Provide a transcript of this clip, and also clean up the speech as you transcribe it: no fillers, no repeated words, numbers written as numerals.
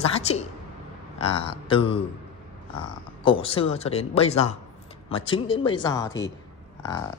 Giá trị từ cổ xưa cho đến bây giờ, mà chính đến bây giờ thì.